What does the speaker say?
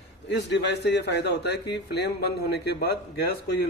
इस डिवाइस से ये फायदा होता है कि फ्लेम बंद होने के बाद गैस को ये।